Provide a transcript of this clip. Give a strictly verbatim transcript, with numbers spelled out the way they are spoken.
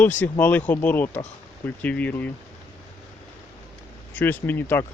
Зовсім малих оборотах культивірую. Щось мені так.